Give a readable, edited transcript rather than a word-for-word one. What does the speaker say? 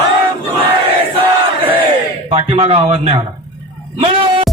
पाठीमागा आवाज नाही आला. म्हणून.